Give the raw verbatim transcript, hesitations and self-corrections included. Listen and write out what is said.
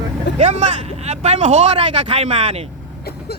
เดี๋ยวมาไปมโหอะไรกับใครมานี่